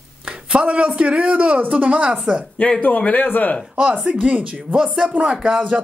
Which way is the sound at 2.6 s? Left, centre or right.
Left.